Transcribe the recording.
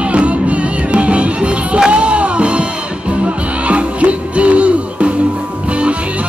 It's all I can do.